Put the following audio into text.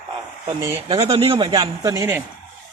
ต้นนี้แล้วก็ต้นนี้ก็เหมือนกันต้นนี้เนี่ย